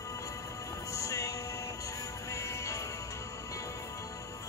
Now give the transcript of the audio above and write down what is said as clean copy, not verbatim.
Sing to me.